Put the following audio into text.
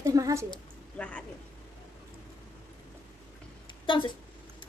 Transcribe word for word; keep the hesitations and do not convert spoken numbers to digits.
Este es más ácido. Más ácido. Entonces,